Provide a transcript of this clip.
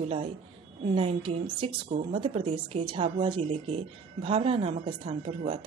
जुलाई 1906 को मध्य प्रदेश के झाबुआ जिले के भावरा नामक स्थान पर हुआ था।